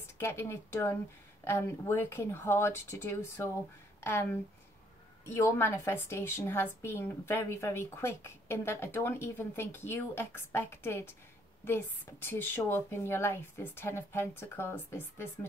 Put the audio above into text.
Getting it done, working hard to do so. Your manifestation has been very, very quick in that I don't even think you expected this to show up in your life, this Ten of Pentacles, this